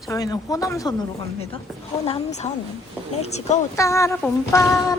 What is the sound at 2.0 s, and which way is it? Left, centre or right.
Speech, centre.